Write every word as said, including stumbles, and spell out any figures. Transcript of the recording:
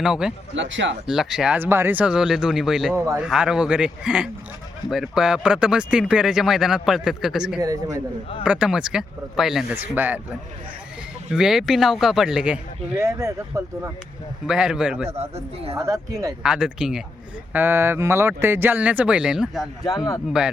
नाव काय? लक्षा. लक्ष. आज भारी सजवले दोन्ही बैल. हो, भारी. हार वगैरे. बर, प प्रथमच तीन फेऱ्याच्या मैदानात पळतात का कसं काय? फेऱ्याच्या मैदानात. प्रथमच का पहिल्यांदाच? बर बर. V I P नाव का पडले काय? वेळ पलतो ना. बर बर बर. आदात किंग आहे. आदत किंग आहे. अं, मला वाटतं जालन्याचं बैल आहे ना? जालना. बर.